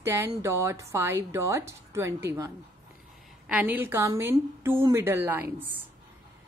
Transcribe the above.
10.5.21, and it'll come in two middle lines.